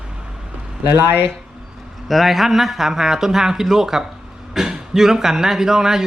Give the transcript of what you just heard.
หลายๆ หลายๆท่านนะถามหาต้นทางพิษโลกครับ อยู่น้ำกันนะพี่น้องนะ